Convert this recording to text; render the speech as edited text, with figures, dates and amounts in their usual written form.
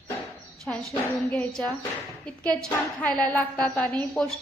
छान शिजवून घ्यायच्या. इतक्या छान खायला लागतात आणि पौष्टिक.